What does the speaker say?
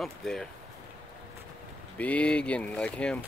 Up there. Big and like him.